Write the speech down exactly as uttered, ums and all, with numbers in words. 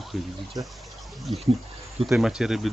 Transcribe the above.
Widzicie? Ich, tutaj macie ryby.